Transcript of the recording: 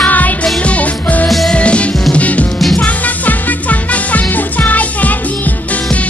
ายด้วยลูกปืน ช้างนะช้างนะช้างนะช้างผู้ชายแค้นยิง